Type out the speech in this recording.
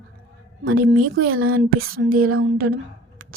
మరి మీకు ఎలా అనిపిస్తుంది ఇలా ఉండడం?